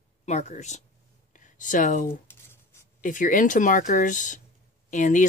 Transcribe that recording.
markers. So if you're into markers, and these